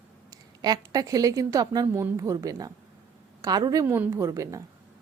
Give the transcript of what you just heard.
একটা খেলে কিন্তু আপনার মন ভরবে না, কারুরে মন ভরবে না।